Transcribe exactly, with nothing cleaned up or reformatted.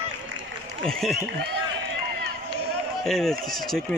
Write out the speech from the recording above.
Evet, Küçükçekmece.